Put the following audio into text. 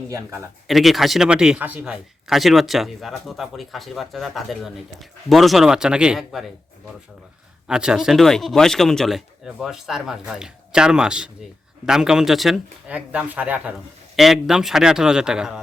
Indian colour. এটা কি খাসি না পাঠি? খাসি ভাই। খাসির বাচ্চা। জি, যারা তোতাপুরি খাসির বাচ্চা যায় তাদের জন্য এটা। বড় সড়ো বাচ্চা নাকি? একবারে বড় সড় বাচ্চা। আচ্ছা সেন্টু ভাই, বয়স কেমন চলে? এটা বয়স 4 মাস ভাই। 4 মাস। জি। দাম কেমন চাচ্ছেন? একদম 18.5। একদম 18,500 টাকা।